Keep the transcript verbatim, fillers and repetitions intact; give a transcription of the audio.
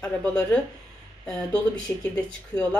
Arabaları e, dolu bir şekilde çıkıyorlar.